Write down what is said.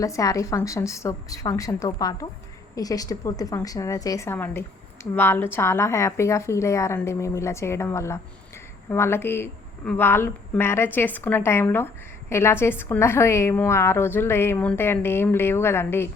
శారీ ఫంక్షన్తో పాటు ఈ షష్టి పూర్తి ఫంక్షన్ అనేది చేసామండి. వాళ్ళు చాలా హ్యాపీగా ఫీల్ అయ్యారండి మేము ఇలా చేయడం వల్ల. వాళ్ళకి వాళ్ళు మ్యారేజ్ చేసుకున్న టైంలో ఎలా చేసుకున్నారో ఏమో, ఆ రోజుల్లో ఏముంటాయండి, ఏం లేవు కదండి.